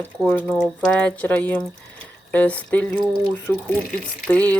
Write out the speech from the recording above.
Кожного вечора їм стелю суху підстилку.